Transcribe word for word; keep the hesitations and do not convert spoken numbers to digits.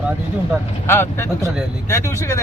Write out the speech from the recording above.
आदेश देऊन टाका. हा, त्या पत्र द्यायला. त्या दिवशी का?